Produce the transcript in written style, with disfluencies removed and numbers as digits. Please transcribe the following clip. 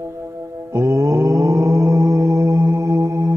ॐ।